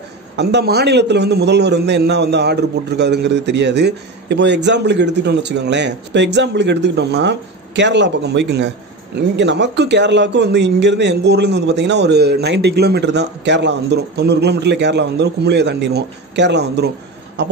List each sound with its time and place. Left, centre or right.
0.4 s a man's voice: right